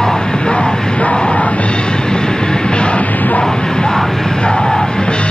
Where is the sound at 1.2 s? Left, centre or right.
Left.